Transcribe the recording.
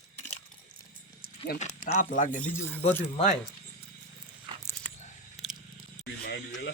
એમ તાપ લાગે, બીજું બધું માય.